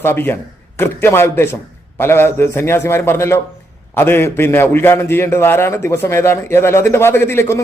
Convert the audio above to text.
സ്ഥാപിക്കുകയാണ്. കൃത്യമായ ഉദ്ദേശം. പല സന്യാസിമാരും പറഞ്ഞല്ലോ, അത് പിന്നെ ഉദ്ഘാടനം ചെയ്യേണ്ടത് ആരാണ്, ദിവസം ഏതാണ്, ഏതായാലും അതിന്റെ വാദഗതിയിലേക്കൊന്നും.